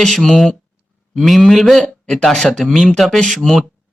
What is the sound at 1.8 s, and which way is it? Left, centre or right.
Speech, centre.